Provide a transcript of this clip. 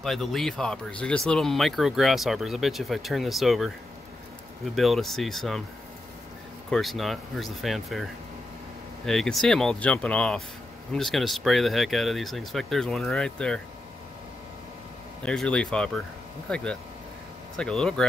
By the leaf hoppers. They're just little micro grasshoppers. I bet you if I turn this over, you'll be able to see some. Of course not. Where's the fanfare? Yeah, you can see them all jumping off. I'm just going to spray the heck out of these things. In fact, there's one right there. There's your leafhopper. Look like that. Looks like a little grass.